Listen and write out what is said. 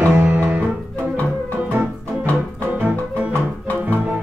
(no speech)